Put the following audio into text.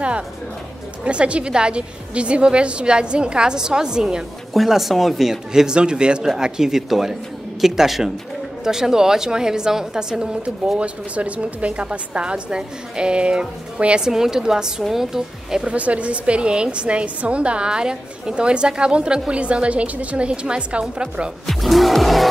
Nessa atividade, de desenvolver as atividades em casa sozinha. Com relação ao evento, revisão de véspera aqui em Vitória, o que está achando? Estou achando ótimo, a revisão está sendo muito boa, os professores muito bem capacitados, né? Conhecem muito do assunto, professores experientes, né? São da área, então eles acabam tranquilizando a gente e deixando a gente mais calmo para a prova.